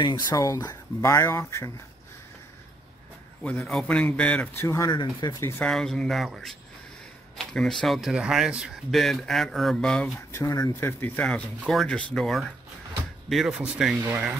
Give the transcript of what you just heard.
Being sold by auction with an opening bid of $250,000. It's going to sell to the highest bid at or above $250,000. Gorgeous door, beautiful stained glass.